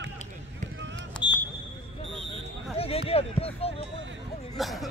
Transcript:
꼭 얘기해야 돼. 서브 몇 번 해도 서로 얘기해야 돼.